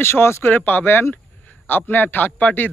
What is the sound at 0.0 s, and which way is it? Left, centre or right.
Speech, left.